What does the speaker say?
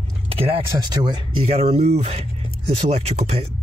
To get access to it, you got to remove this electrical